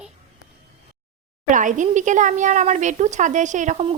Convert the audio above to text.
প্রায় দিন বিকেলে আমি আর আমার বেটু ছাদে এসে এরকম।